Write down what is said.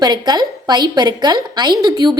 பெருக்கல் பை பெருக்கல் 5 கியூப்.